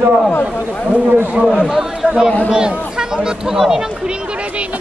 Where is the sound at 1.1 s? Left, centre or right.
Right.